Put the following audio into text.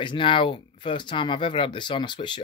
It's now first time I've ever had this on. I switched it